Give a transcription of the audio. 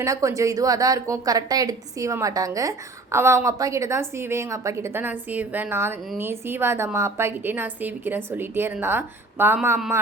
கொஞ்சம் இதுவாக தான் இருக்கும், கரெக்டாக எடுத்து சீவ மாட்டாங்க. அவள் அவங்க அப்பா கிட்ட தான் சீவேன், எங்கள் அப்பா கிட்ட தான் நான் சீவேன், நீ சீவாதம்மா, அப்பா கிட்டே நான் சீவிக்கிறேன்னு சொல்லிகிட்டே இருந்தா. வாமா அம்மா.